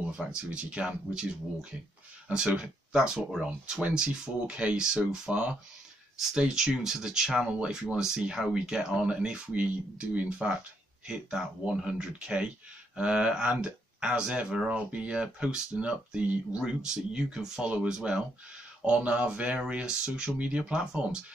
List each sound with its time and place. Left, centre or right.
0.3 s speech: right
9.5 s speech: right